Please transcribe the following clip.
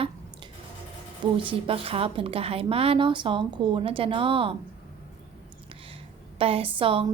ปู่ชีปะขาวเพิ่นก็ให้มาเนาะสองคู่เนาะจ้ะเนาะ82